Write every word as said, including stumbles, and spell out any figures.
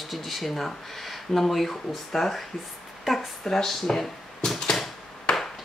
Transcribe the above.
Dzisiaj na, na moich ustach. Jest tak strasznie.